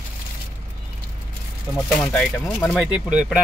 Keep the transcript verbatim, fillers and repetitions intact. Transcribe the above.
So మొత్తం అంత item మనమైతే ఇప్పుడు ఎప్పుడైనా.